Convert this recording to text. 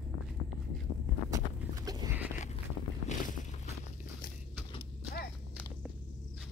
Alright.